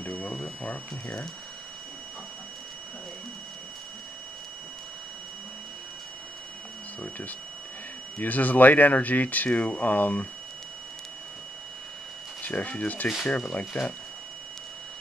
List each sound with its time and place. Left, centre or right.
0.0 s a sound: left
7.0 s speech: left
9.8 s speech: left
12.4 s speech: left
13.5 s speech: left